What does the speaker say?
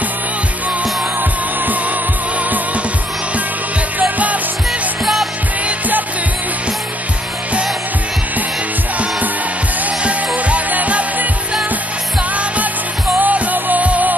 Ne trebaš ništa pričati, ko ranjena ptica, sama ću ponovo.